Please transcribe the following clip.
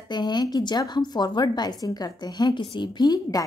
हैं कि जब हम फॉरवर्ड बायसिंग करते हैं किसी भी